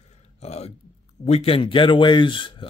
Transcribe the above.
Weekend getaways.